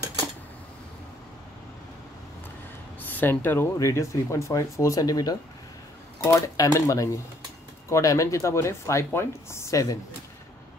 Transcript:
Centre O, radius 3.4 centimetre. Chord MN बनाएंगे। Chord MN कितना बोले? 5.7।